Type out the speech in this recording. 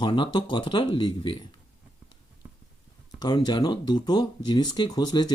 ধনাত্মক কথাটা লিখবে, কারণ জানো দুটো জিনিসকে ঘষলে যে